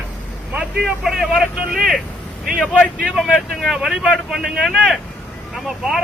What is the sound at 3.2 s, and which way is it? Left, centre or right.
Speech, centre.